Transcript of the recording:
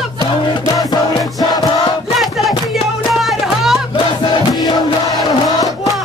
ثورتنا ثورة شباب، لا سلفية ولا إرهاب، لا سلفية ولا إرهاب.